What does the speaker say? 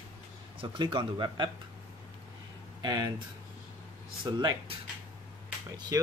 So click on the web app and select right here.